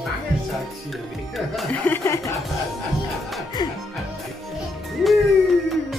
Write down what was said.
Mange tak, siger vi.